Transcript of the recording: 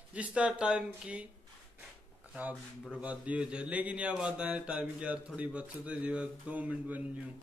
जिस तरह टाइम की खराब बर्बादी हो जाए। लेकिन यह बात है टाइम की यार थोड़ी बचत हो जाए, 2 मिनट बन।